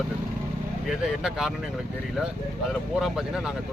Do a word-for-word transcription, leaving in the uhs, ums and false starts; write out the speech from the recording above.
இது எது என்ன காரணம்னு எங்களுக்கு தெரியல. அதில் பூரா பார்த்தீங்கன்னா நாங்கள்.